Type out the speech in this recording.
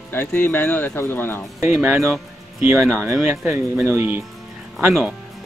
Dajte jí jméno restaurovaná. Její jméno cílená, nevím, jak se jmenují. Ano.